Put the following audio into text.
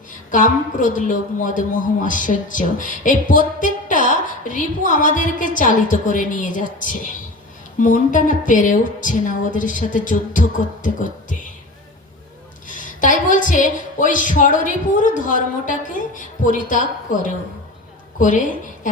কাম, ক্রোধ, লোভ, মদ, মোহ, মাৎসর্য, এই প্রত্যেকটা রিপু আমাদেরকে চালিত করে নিয়ে যাচ্ছে। মনটা না পেরে উঠছে না ওদের সাথে যুদ্ধ করতে করতে। তাই বলছে ওই ষড়রিপুর ধর্মটাকে পরিত্যাগ করো, করে।